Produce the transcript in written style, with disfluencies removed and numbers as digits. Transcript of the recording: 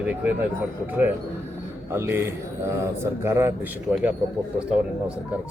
ಎಕರೆನ ಇದು ಮಾಡಿಕೊಟ್ರೆ ಅಲ್ಲಿ ಸರ್ಕಾರ ನಿಶ್ಚಿತವಾಗಿ ಆ ಪ್ರಸ್ತಾವನೆಯನ್ನು ನಾವು ಸರ್ಕಾರಕ್ಕೆ.